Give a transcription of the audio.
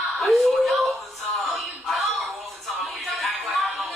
I saw you all the time. No, you don't. I saw you all the time. Don't even act like I don't.